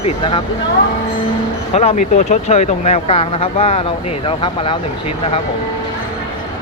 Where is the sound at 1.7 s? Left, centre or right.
Left.